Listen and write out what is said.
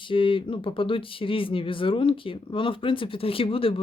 Ну, попадуть різні візерунки. Воно, в принципі, так і буде, бо